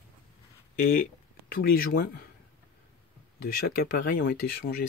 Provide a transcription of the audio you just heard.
Et tous les joints de chaque appareil ont été changés.